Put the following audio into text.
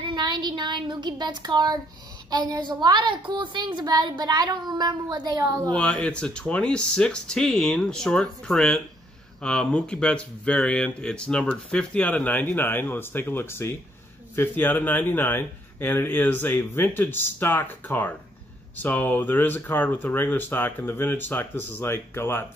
99 Mookie Betts card, and there's a lot of cool things about it, but I don't remember what they all are. Well, it's a 2016 short print Mookie Betts variant. It's numbered 50 out of 99. Let's take a look-see. 50 out of 99, and it is a vintage stock card. So there is a card with the regular stock and the vintage stock. This is like a lot